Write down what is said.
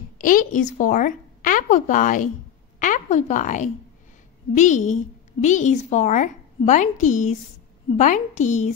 A is for apple pie, apple pie. B. B is for Bunties, Bunties.